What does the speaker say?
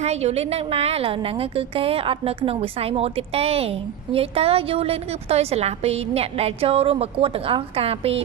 ហើយយូលីននឹងដែរឥឡូវហ្នឹងគឺគេអត់នៅក្នុងវិស័យម៉ូដទៀតទេ។ និយាយទៅយូលីនគឺផ្ទុយស្រឡះពីអ្នកដែលចូលរួមប្រកួតទាំងអស់កាលពី